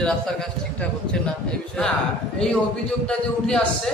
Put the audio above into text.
রাস্তার কাজ ঠিকঠাক হচ্ছে না, এই বিষয়ে। হ্যাঁ, এই অভিযোগটা যে উঠে আসছে।